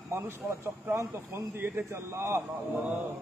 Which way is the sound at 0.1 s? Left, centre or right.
Right.